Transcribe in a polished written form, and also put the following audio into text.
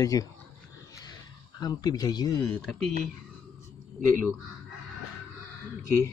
Berjaya. Hampir berjaya, tapi lihat dulu. Okey.